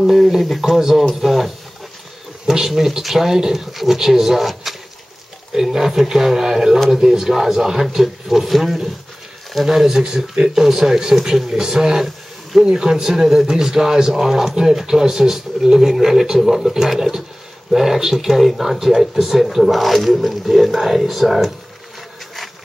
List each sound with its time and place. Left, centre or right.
0.0 s a man's voice: centre
2.4 s speech: centre
3.0 s a man's voice: centre
10.5 s a man's voice: centre; by 12.9 s right
12.9 s a man's voice: centre